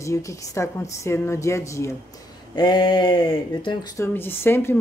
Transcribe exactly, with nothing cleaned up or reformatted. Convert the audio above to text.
O que que está acontecendo no dia a dia. É, eu tenho o costume de sempre